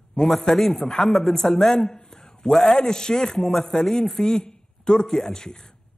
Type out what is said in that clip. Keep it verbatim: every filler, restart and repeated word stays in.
ممثلين في محمد بن سلمان، وآل الشيخ ممثلين في تركي آل الشيخ.